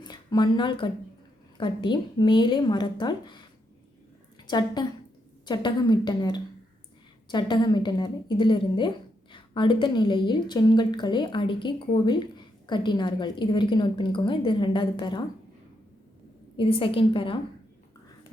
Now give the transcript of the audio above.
மண்ணால் கட்டி மேலே மரத்தால் சட்டகமிட்டனர். இதிலிருந்து அடுத்த நிலையில் செங்கற்களை அடுக்கி கோவில் கட்டினார்கள். இது வரைக்கும் நோட் பண்ணிக்கோங்க. இது ரெண்டாவது பேரா, இது செகண்ட் பேரா.